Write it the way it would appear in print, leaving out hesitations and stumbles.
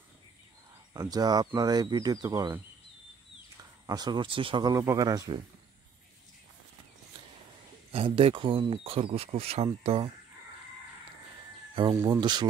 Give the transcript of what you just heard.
যা আপনারা এই ভিডিওতে পাবেন। আশা করছি সকল উপকার আসবে। দেখুন, খরগোশ খুব শান্ত এবং বন্ধুসুলভ।